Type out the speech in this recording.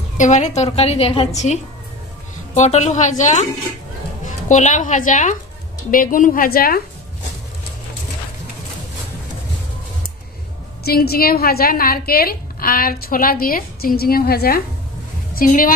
এবারে তরকারি দেখাচ্ছি। পটল ভাজা, কলা ভাজা, বেগুন ভাজা, চিংচিঙে ভাজা, নারকেল আর ছোলা দিয়ে চিংচিঙে ভাজা, চিংড়ি।